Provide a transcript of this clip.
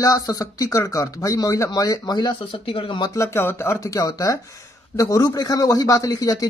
सशक्तिकरण का अर्थ, भाई महिला सशक्तिकरण का मतलब क्या होता है, अर्थ क्या होता है। देखो रूपरेखा में वही बात लिखी जाती है।